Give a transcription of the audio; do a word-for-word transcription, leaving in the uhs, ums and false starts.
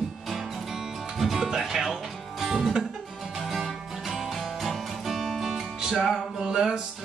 What the hell? Child molester.